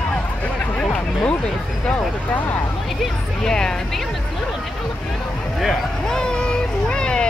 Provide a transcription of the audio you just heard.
We are moving so fast. Well, it did. Yeah. The van looks little. Didn't it look little? Yeah. Wave, wave.